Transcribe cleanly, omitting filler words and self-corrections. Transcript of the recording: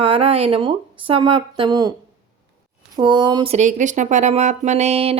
పారాయణము సమాప్తము. ఓం శ్రీకృష్ణ పరమాత్మనే.